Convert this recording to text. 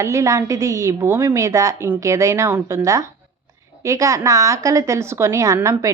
తల్లి లాంటిది ఈ భూమి మీద ఇంకేదైనా ఉంటుందా? ఇక నా ఆకలి తెలుసుకొని అన్నం.